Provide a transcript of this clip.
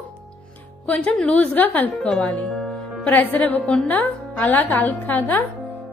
కొంచెం లూజ్గా కలుపుకోవాలి, ప్రెజర్ ఇవ్వకుండా అలాగ అల్కాగా.